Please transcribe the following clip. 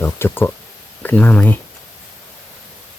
ดอกจกเกาะขึ้นมาไหม